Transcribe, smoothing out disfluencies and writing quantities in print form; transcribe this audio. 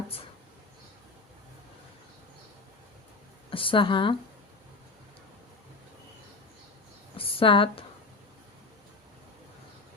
6, 7.